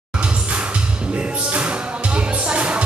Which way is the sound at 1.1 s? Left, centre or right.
Right.